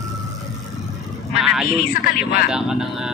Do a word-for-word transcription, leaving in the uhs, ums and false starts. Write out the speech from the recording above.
Manatili sa kaliwa. Dumadaan ka ng ah,